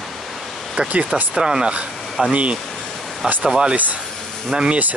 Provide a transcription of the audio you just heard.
В каких-то странах они оставались на месяц.